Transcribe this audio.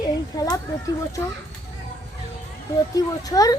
এই খেলা প্রতি বছর।